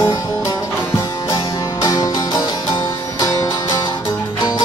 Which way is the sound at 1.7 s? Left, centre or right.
Left.